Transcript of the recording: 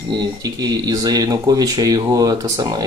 Тільки із-за Януковича його та сама.